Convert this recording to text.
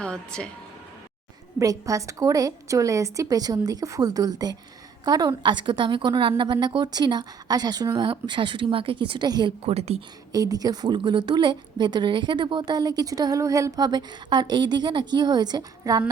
হচ্ছে। ব্রেকফাস্ট করে চলে এসেছি পেছন দিকে ফুল তুলতে, কারণ আজকে তো আমি কোনো রান্নাবান্না করছি না, আর শাশুড়ি মাকে কিছুটা হেল্প করে দিই। এই দিকের ফুলগুলো তুলে ভেতরে রেখে দেবো, তাহলে কিছুটা হলেও হেল্প হবে। আর এই দিকে না কী হয়েছে, রান্না।